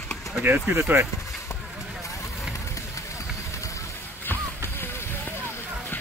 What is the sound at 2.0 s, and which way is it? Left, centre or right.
Vehicle, left.